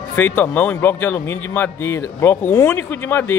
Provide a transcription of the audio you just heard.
Feito à mão em bloco de alumínio de madeira. Bloco único de madeira.